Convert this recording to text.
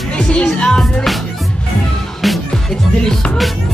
This is delicious. It's delicious.